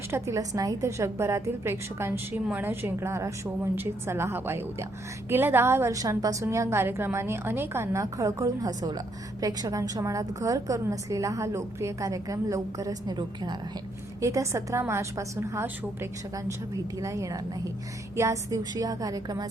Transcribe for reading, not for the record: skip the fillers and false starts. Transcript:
महाराष्ट्रातीलच नाही तर जगभरातील प्रेक्षकांची मनं जिंकणारा शो म्हणजे चला हवा येऊ द्या. गेल्या 10 वर्षांपासून या कार्यक्रमाने अनेकांना खळखळून हसवलं. प्रेक्षकांच्या मनात घर करून असलेला हा लोकप्रिय कार्यक्रम लवकरच निरोप घेणार आहे. येत्या 17 मार्चपासून हा शो प्रेक्षकांच्या भेटीला येणार नाही. याच दिवशी या कार्यक्रमाचे.